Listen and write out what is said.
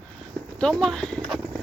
Вдома.